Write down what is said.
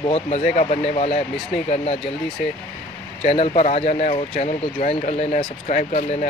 बहुत मज़े का बनने वाला है, मिस नहीं करना। जल्दी से चैनल पर आ जाना है और चैनल को ज्वाइन कर लेना है, सब्सक्राइब कर लेना है।